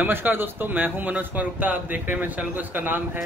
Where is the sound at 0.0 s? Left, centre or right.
Right.